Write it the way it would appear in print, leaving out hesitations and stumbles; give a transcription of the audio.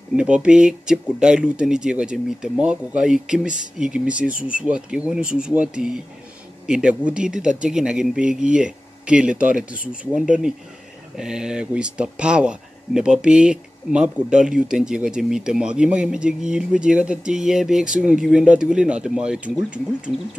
Nebo beek chep kodiluteni chego chemiten moo ko kaikimis, ikimise suswot, kekonin suswot inde kutit atya kinagin beek iye. Kele toreti suswondoni koisto power nebo beek map kodiluten chego chemiten moo. Kimakimeche kiilwe chego tatya iye beek si ngiwendoti kolen ati moet chungul chungul chungul.